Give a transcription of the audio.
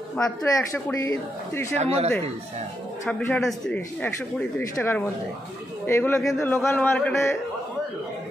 মাত্র 120-30-এর মধ্যে। হ্যাঁ। 26, 28, 30, 120-30 টাকার মধ্যে। এগুলো কিন্তু লোকাল মার্কেটে।